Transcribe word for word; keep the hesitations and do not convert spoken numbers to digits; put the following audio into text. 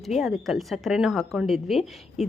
ಅದಕ್ಕೆ ಸಕ್ಕರೆನೂ ಹಾಕ್ಕೊಂಡಿದ್ವಿ.